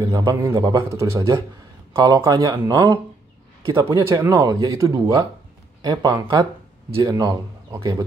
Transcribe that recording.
Biar gampang, ini nggak apa-apa, kita tulis aja. Kalau K-nya 0, kita punya C0, yaitu 2 E pangkat J0. Oke, berarti